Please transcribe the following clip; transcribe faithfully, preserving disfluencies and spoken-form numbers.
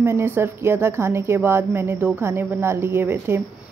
मैंने सर्व किया था। खाने के बाद मैंने दो खाने बना लिए हुए थे।